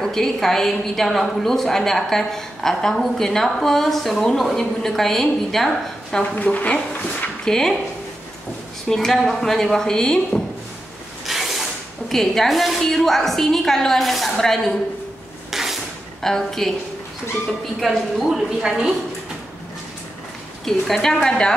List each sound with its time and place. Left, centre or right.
0.0 s a woman's voice: centre
6.3 s speech: left
7.4 s speech: centre
8.8 s speech: centre
11.2 s mechanisms: centre
12.1 s a woman's voice: centre
15.5 s drawer open or close: centre
16.2 s a woman's voice: centre
20.6 s speech: centre